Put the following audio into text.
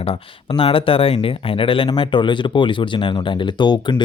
കേട്ടോ. അപ്പം നാടെത്താറായിട്ടുണ്ട്. അതിന്റെ ഇടയിൽ എന്നെ മെട്രോയിൽ വെച്ചിട്ട് പോലീസ് പിടിച്ചിട്ടുണ്ടായിരുന്നു കേട്ടോ. എന്റെ തോക്കുണ്ട്.